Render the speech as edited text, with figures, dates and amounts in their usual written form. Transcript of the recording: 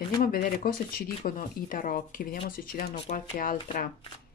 Andiamo a vedere cosa ci dicono i tarocchi, vediamo se ci danno qualche altra.